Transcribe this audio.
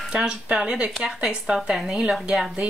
Quand je vous parlais de cartes instantanées, là, regardez,